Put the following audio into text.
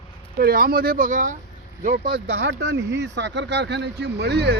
तर यामध्ये बघा, जवळपास 10 टन ही साखर कारखान्याची मळी आहे.